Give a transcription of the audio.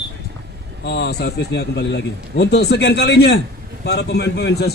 Oh, servisnya kembali lagi. Untuk sekian kalinya para pemain-pemain.